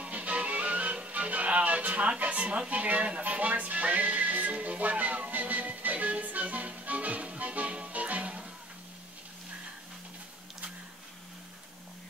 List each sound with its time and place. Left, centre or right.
0.0 s music: right